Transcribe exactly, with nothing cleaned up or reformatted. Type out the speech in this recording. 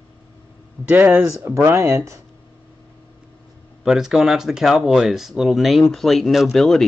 Dez Bryant. But it's going out to the Cowboys. Little nameplate nobility.